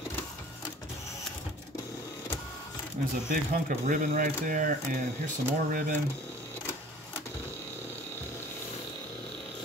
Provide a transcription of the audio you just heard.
There's a big hunk of ribbon right there, and here's some more ribbon.